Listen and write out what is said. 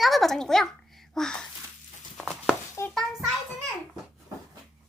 더블 버전이고요. 와, 일단 사이즈는